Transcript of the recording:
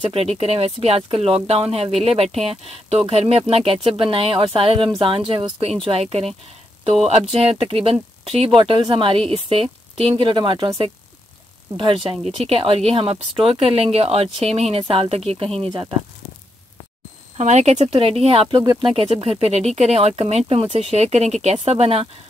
Ready करें। वैसे भी आजकल लॉकडाउन है, वेले बैठे हैं, तो घर में अपना केचप बनाएं और सारा रमज़ान जो है उसको एंजॉय करें। तो अब जो है तकरीबन 3 बॉटल्स हमारी इससे 3 किलो टमाटरों से भर जाएंगी, ठीक है। और ये हम अब स्टोर कर लेंगे और 6 महीने साल तक ये कहीं नहीं जाता। हमारा केचप तो रेडी है। आप लोग भी अपना केचप घर पे रेडी करें और कमेंट में मुझसे शेयर करें कि कैसा बना।